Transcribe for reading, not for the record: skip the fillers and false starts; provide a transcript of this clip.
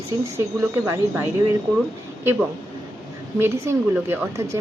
সেগুলোকে বাড়ির বাইরে বের করুন এবং মেডিসিনগুলোকে, অর্থাৎ যে